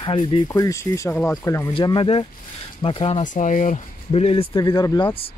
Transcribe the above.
محل بيه كل شيء، شغلات كلها مجمدة. مكانه صاير بالإلستفيدر بلاتس.